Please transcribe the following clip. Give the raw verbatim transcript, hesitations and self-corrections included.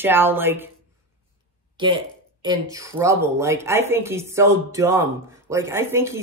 Shall, like, get in trouble. Like, I think he's so dumb. Like, I think he's